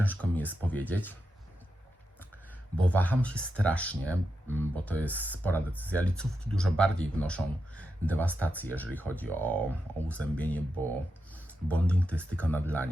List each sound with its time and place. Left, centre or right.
0.0 s speech: centre
2.7 s speech: centre
11.9 s speech: centre